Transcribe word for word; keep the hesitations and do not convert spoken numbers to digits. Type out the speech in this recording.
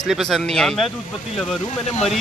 इसलिए पसंद नहीं आई। मैं दूध पत्ती लवर हूँ, मैंने मरी।